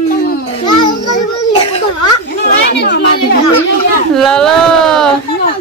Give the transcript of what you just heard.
Lơ lơ.